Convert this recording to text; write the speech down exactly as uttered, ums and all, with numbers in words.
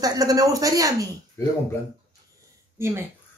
Lo que me gustaría a mí. Yo tengo un plan. Dime.